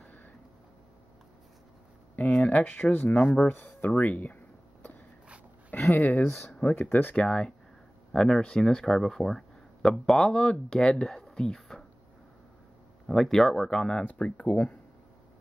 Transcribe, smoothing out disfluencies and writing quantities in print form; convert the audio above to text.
And extras number 3 is, look at this guy. I've never seen this card before. The Bala Ged Thief. I like the artwork on that. It's pretty cool.